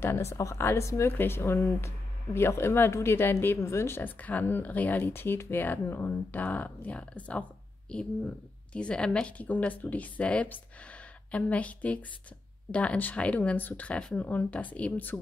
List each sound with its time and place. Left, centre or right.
0.0 s a woman's voice: left; by 7.4 s centre
8.7 s a woman's voice: centre